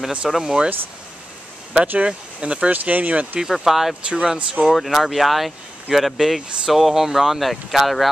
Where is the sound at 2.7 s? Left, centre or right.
Right.